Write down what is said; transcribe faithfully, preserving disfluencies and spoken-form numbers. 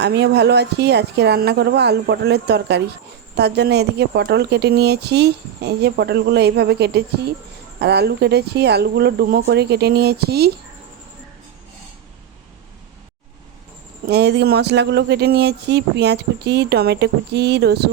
আমিও ভালো আছি। আজকে রান্না করব আলু পটলের তরকারি। তার জন্য এদিকে পটল কেটে নিয়েছি। এই যে পটলগুলো এইভাবে কেটেছি, আর আলু কেটেছি, আলুগুলো ডুমো করে কেটে নিয়েছি। এদিকে মশলাগুলো কেটে নিয়েছি, পেঁয়াজ কুচি, টমেটো কুচি, রসুন।